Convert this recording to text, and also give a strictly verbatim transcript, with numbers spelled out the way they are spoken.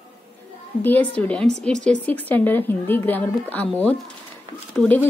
Dear students, it's your sixth standard Hindi grammar book Amod. Today we